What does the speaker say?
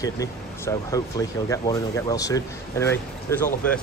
Kidney, so hopefully he'll get one and he'll get well soon. Anyway, there's all the birthday.